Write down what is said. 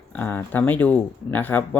ทำให้ดูนะครับ